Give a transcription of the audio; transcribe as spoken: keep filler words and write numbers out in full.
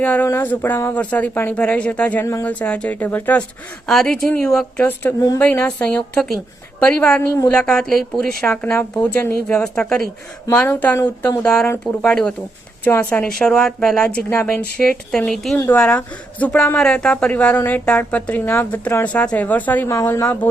પરિવારોના ઝૂંપડામાં વરસાદી પાણી ભરાઈ જતા જનમંગલ સેવા ચેરિટેબલ ટ્રસ્ટ, આદિજીન યુવક ટ્રસ્ટ મુંબઈના સંયોગ થકી પરિવારની મુલાકાત લઈ પૂરી શાકના ભોજનની વ્યવસ્થા કરી માનવતાનું ઉત્તમ ઉદાહરણ પૂરું પાડ્યું હતું. ચોમાસાની શરૂઆત પહેલા જિજ્ઞાબેન શેઠ તેમની ટીમ દ્વારા ઝૂંપડામાં રહેતા પરિવારોને તાડપત્રીના વિતરણ સાથે વરસાદી માહોલમાં.